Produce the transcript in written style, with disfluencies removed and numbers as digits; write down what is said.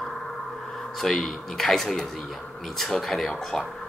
所以你开车也是一样，你车开的要快。